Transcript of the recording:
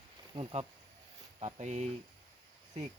นู่นครับ ตัดไป ซีก